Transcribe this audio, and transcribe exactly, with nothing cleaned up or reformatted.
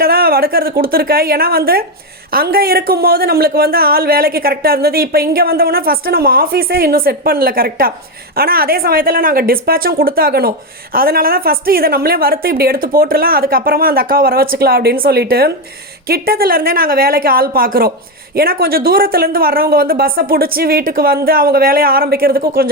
தான் வறுக்கிறது கொடுத்துருக்கேன். ஏன்னா வந்து அங்கே இருக்கும்போது நம்மளுக்கு வந்து ஆள் வேலைக்கு கரெக்டாக இருந்தது. இப்போ இங்கே வந்தவொடனே ஃபஸ்ட்டு நம்ம ஆஃபீஸே இன்னும் செட் பண்ணல கரெக்டாக. ஆனால் அதே சமயத்தில் நாங்கள் டிஸ்பேச்சும் கொடுத்தாகணும். அதனால தான் ஃபஸ்ட்டு இதை நம்மளே வறுத்து இப்படி எடுத்து போட்டுடலாம், அதுக்கப்புறமா அந்த அக்காவை வர வச்சுக்கலாம் அப்படின்னு சொல்லிட்டு கிட்டத்துலேருந்தே நாங்கள் வேலைக்கு ஆள் பார்க்குறோம். ஏன்னா கொஞ்சம் தூரத்துலேருந்து வர்றவங்க வந்து பஸ்ஸை பிடிச்சி வீட்டுக்கு வந்து அவங்க வேலையை ஆரம்பிக்கிறதுக்கும் கொஞ்சம்.